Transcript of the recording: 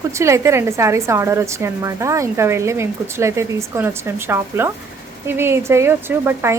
కుచ్చులు అయితే 2 శారీస్ ఆర్డర్ వచ్చినాయి అనమాట. ఇంకా వెళ్ళి మేము కుచ్చులు అయితే తీసుకొని వచ్చినాం షాప్లో. ఇవి చేయొచ్చు, బట్ టైం.